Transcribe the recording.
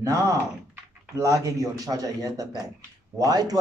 Now, plugging your charger here at the back. Why do